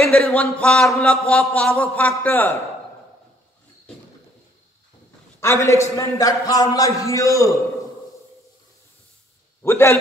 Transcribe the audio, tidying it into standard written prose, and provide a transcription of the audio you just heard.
There is one formula for power factor. I will explain that formula here. With the help